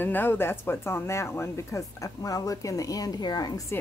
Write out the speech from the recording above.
Know that's what's on that one because when I look in the end here, I can see